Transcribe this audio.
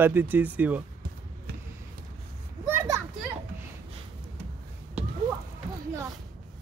Simpaticissimo. Guardate! No.